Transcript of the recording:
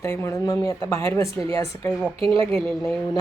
आहे, म्हणून मग मी आता बाहेर बसलेली आहे. असं काही वॉकिंगला गेलेलं नाही.